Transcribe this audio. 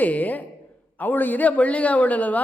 ಅವಳು ಇದೇ ಬಳ್ಳಿಗಾವಳಲ್ವಾ.